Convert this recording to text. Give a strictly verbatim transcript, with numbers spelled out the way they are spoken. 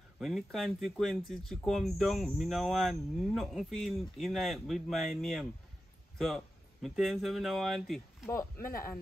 When the consequences she come down, me no want nothing for in, in it with my name. So, me tell him say me no want it. But me not.